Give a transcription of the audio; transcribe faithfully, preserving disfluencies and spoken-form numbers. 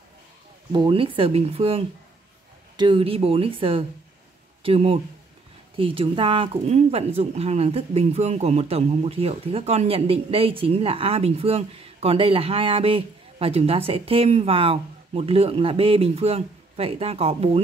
bốn x bình phương trừ đi bốn x trừ một. Thì chúng ta cũng vận dụng hằng đẳng thức bình phương của một tổng hoặc một hiệu, thì các con nhận định đây chính là a bình phương, còn đây là hai a bê, và chúng ta sẽ thêm vào một lượng là b bình phương. Vậy ta có bốn.